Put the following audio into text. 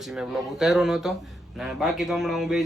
પછી મેં બ્લોગ ઉતાર્યો નહોતો. ને બાકી તો હમણાં હું બે.